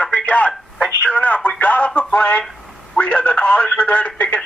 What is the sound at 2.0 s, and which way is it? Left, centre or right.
Speech, left.